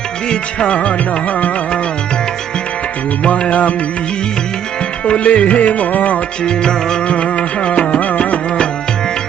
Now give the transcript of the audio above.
বিছানা, তোমায় আমি হলে মচনা।